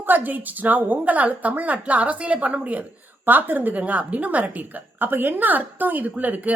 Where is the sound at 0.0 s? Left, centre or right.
Right.